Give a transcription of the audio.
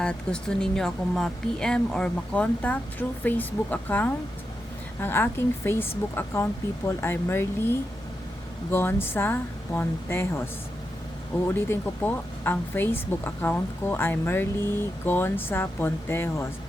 At gusto ninyo ako ma-PM or ma-contact through Facebook account, ang aking Facebook account, people, ay Merly Gonza Pontejos. Uulitin ko po, ang Facebook account ko ay Merly Gonza Pontejos.